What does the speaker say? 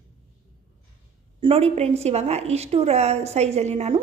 ನೋಡಿ ಫ್ರೆಂಡ್ಸ್, ಇವಾಗ ಇಷ್ಟು ಸೈಜಲ್ಲಿ ನಾನು.